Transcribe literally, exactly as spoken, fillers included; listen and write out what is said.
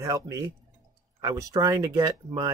Help me. I was trying to get my